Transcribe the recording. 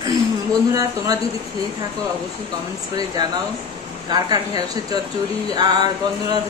বন্ধুরা, তোমরা যদি খেয়ে থাকো অবশ্যই কমেন্টস করে জানাও কার কার ঢেঁড়সের চচ্চড়ি আর গন্ধরাজ।